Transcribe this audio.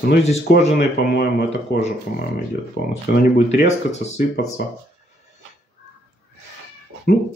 Ну, здесь кожаный, по-моему, это кожа, по-моему, идет полностью. Она не будет трескаться, сыпаться. Ну,